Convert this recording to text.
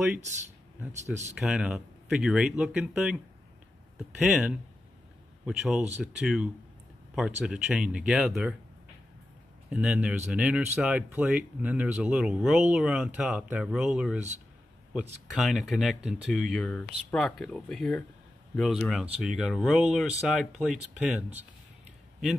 Plates, that's this kind of figure eight looking thing. The pin, which holds the two parts of the chain together. And then there's an inner side plate, and then there's a little roller on top. That roller is what's kind of connecting to your sprocket over here. Goes around. So you got a roller, side plates, pins.